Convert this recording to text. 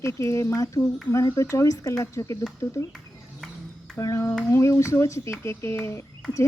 કે માથું મને તો 24 કલાક જો કે દુખતું હતું, પણ હું એવું સોચતી કે જે.